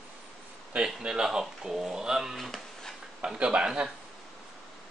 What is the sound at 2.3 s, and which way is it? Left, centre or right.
Speech, centre.